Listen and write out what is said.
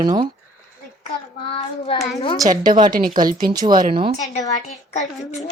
చెడ్డవాటిని కల్పించువారును. చెడ్డవాటిని కల్పించు.